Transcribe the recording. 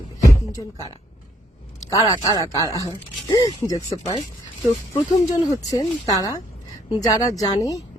সেই তিনজন কারা কারা কারা কারা? Jokes apart. তো প্রথমজন হচ্ছেন তারা যারা জানে।